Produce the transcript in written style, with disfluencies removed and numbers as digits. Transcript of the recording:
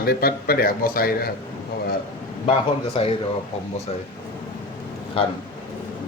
เลยปลาแดกบ่ใส่นะครับ เพราะว่าบางคนก็ใส่ แต่ว่าผมบ่ใส่ คั้น